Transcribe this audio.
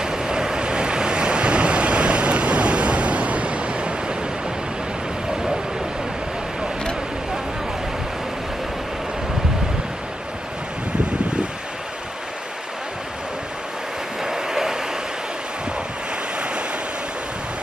(no speech)